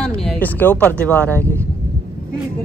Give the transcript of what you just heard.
इसके ऊपर दीवार आएगी।